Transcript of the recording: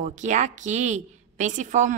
Que aqui vem se formando.